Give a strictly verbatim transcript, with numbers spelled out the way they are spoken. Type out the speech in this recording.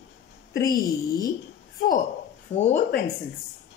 three, four. Four pencils.